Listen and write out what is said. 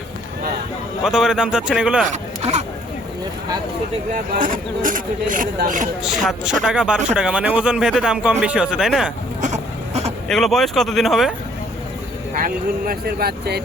কত করে দাম চাচ্ছেন এগুলো? 700 টাকা, 1200 টাকা দাম। 700 টাকা, 1200 টাকা, মানে ওজন ভেদে দাম কম বেশি হচ্ছে, তাই না? এগুলো বয়স কতদিন হবে? ফাল্গুন মাসের বাচ্চা।